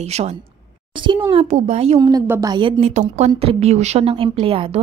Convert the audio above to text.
Sino nga po ba yung nagbabayad nitong contribution ng empleyado?